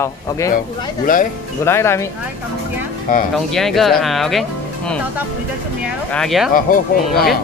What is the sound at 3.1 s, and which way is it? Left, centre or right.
Speech, left.